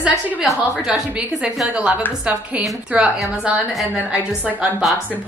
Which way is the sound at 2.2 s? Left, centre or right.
Centre.